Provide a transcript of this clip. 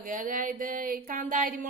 അതായത് കാന്താരി.